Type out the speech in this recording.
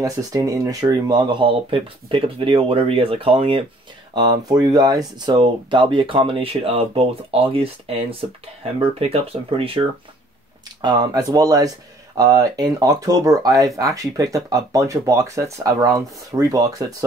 A Sustain Industry manga haul pickups video, whatever you guys are calling it, for you guys. So that'll be a combination of both August and September pickups, I'm pretty sure. As well as in October, I've actually picked up a bunch of box sets, around 3 box sets.